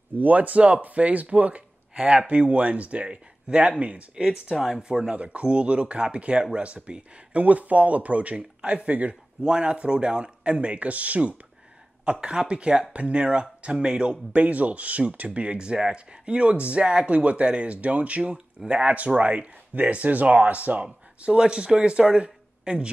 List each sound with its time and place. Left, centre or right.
0.2 s speech: right
4.1 s speech: centre
4.8 s speech: right
5.1 s speech: right
9.4 s speech: right
12.0 s speech: right
14.4 s speech: right